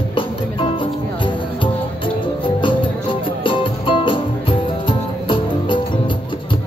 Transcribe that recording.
Cumplimentar.